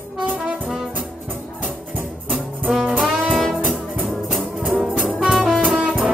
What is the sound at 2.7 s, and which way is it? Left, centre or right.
Music, centre.